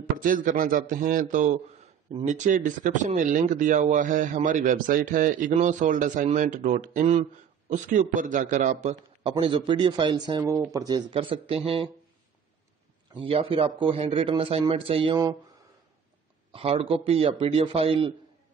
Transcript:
Purchase करना चाहते हैं तो नीचे डिस्क्रिप्शन में लिंक दिया हुआ है, हमारी वेबसाइट है ignousolvedassignment.in, उसके ऊपर जाकर आप अपने जो PDF files हैं वो परचेज कर सकते हैं। या फिर आपको hand written assignment चाहिए हो, हार्ड कॉपी या PDF file,